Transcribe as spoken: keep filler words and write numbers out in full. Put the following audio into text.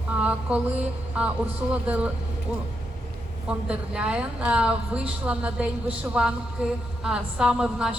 А, Коли а, Урсула де фон дер Ляєн а, вийшла на день вишиванки а, саме в нашій.